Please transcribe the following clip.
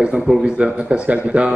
example, with Acacia albida